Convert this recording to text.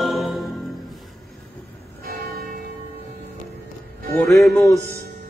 Oremos.